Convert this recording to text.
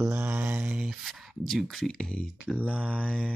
Life, you create life.